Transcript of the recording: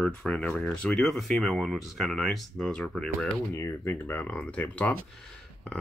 Friend over here. So we do have a female one, which is kind of nice. Those are pretty rare when you think about it on the tabletop.